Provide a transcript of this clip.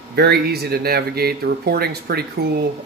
Very easy to navigate. The reporting's pretty cool.